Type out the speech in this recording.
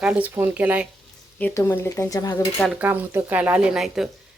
कालच फोन केला आहे, येतो म्हणले. त्यांच्या मागं बी काल काम होतं, काल आले नाही तर.